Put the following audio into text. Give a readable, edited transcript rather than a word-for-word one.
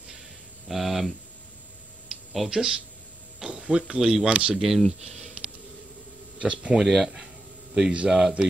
I'll just quickly once again just point out these